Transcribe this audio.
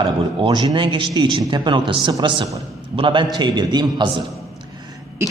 Parabolü orijinden geçtiği için tepe noktası 0'a 0. Buna ben T1 diyeyim, hazır.